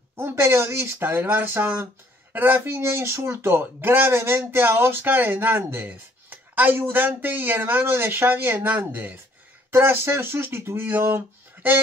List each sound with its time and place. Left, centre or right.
0.1 s speech: right
9.7 s speech: right